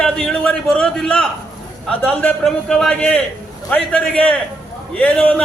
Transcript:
ಅದು ಇಳುವರಿ ಬರೋದಿಲ್ಲ. ಅದಲ್ಲದೆ ಪ್ರಮುಖವಾಗಿ ರೈತರಿಗೆ ಏನೋ.